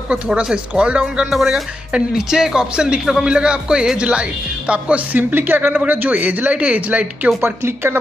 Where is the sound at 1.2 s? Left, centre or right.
Centre.